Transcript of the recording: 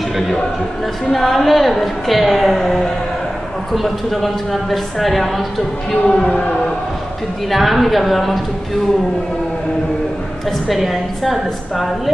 Di oggi? La finale perché ho combattuto contro un'avversaria molto più dinamica, aveva molto più esperienza alle spalle.